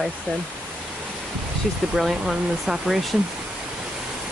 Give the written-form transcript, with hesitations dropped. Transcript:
I said. She's the brilliant one in this operation.